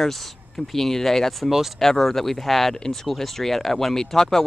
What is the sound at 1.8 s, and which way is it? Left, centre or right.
Speech, centre.